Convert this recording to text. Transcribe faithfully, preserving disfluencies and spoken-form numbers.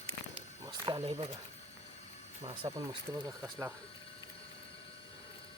मस्त आलं आहे बघा. मासा पण मस्त बघा कसला.